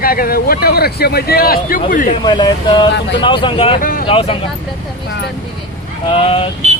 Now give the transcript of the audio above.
काय करायचं? वटवृक्ष म्हणजे असते. अजून काही महिला आहेत, तर तुमचं नाव सांगा, गाव सांगा. प्रथमेश रणदिवे.